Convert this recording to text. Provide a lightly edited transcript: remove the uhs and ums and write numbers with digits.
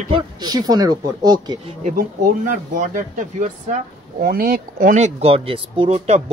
শিফনের উপর, ওকে। এবং ওড়নার বর্ডারটা ভিউয়ার্সরা অনেক অনেক গর্জিয়াস, পুরোটা।